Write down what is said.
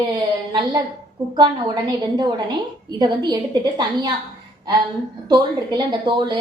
நல்லா குக்கான உடனே, வெந்த உடனே இதை வந்து எடுத்துட்டு தனியாக தோல் இருக்குல்ல, அந்த தோல்.